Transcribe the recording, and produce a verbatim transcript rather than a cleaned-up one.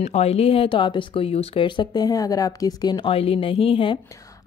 Oily है तो आप इसको यूज़ कर सकते हैं। अगर आपकी स्किन ऑयली नहीं है।